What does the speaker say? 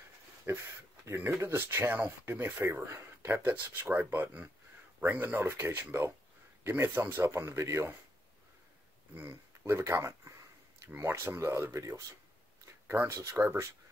If you're new to this channel, do me a favor. Tap that subscribe button, ring the notification bell, give me a thumbs up on the video, and leave a comment, and watch some of the other videos. Current subscribers,